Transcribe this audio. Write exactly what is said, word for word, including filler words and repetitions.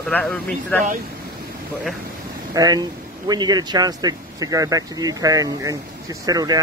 The better of me today. But yeah. And when you get a chance to, to go back to the U K and, and just settle down.